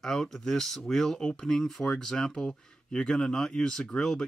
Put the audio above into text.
out this wheel opening, for example, you're going to not use the grill, but